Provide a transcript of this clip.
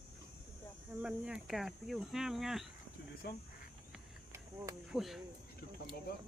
บรรยากาศวิวงามงาม Tu descends? พุ่น Je te prends d'en bas.